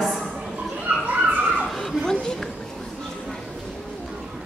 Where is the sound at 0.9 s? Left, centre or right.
Right.